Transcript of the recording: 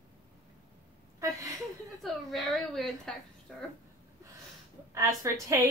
It's a very weird texture. As for taste,